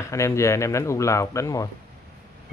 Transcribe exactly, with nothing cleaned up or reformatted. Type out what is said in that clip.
Anh em về anh em đánh u lờ đánh mồi.